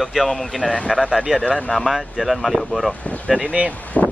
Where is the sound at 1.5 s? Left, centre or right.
Left.